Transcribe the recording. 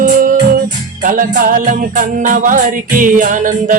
కలకాలం కన్నవారికి ఆనంద.